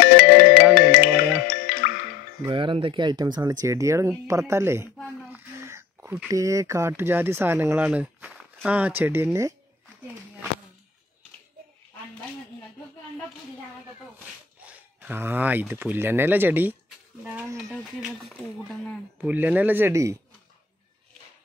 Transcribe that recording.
ഇതാണ് എന്താ പറയുക, വേറെ എന്തൊക്കെ ഐറ്റംസാണ്. ചെടികൾ ഇപ്പുറത്തല്ലേ കുട്ടിയെ, കാട്ടുജാതി സാധനങ്ങളാണ്. ആ ചെടി തന്നെ. ആ ഇത് പുല്ലന്നല്ലേ ചെടി, പുല്ലന്നല്ലേ ചെടി.